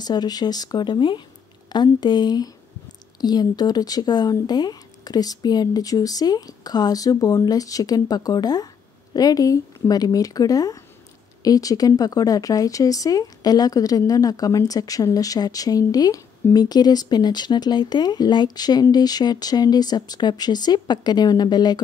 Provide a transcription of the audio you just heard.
Serve చేసుకోవడమే అంతే. ఎంతో రుచిగా ఉండే crispy and juicy kaju boneless chicken pakoda ready. మరి మీరు కూడా ఈ చికెన్ పకోడా ట్రై చేసి ఎలా కుదిరిందో నా కమెంట్ సెక్షన్లో షేర్ చేయండి. మీకు ఈ రెసిపీ నచ్చినట్లయితే లైక్ చేయండి, షేర్ చేయండి, సబ్స్క్రైబ్ చేసి పక్కనే ఉన్న బెల్ ఐకాన్.